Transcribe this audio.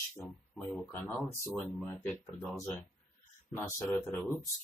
Моего канала. Сегодня мы опять продолжаем наши ретро-выпуски.